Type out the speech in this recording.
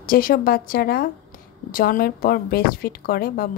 যেসব বাচ্চারা জন্মের পর ব্রেস্টফিড করে বা